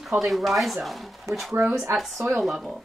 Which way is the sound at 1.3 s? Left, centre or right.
Right.